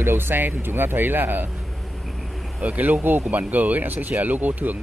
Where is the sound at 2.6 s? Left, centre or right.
Right.